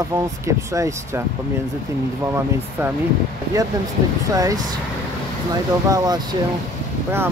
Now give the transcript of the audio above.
Wąskie przejścia pomiędzy tymi dwoma miejscami. W jednym z tych przejść znajdowała się brama.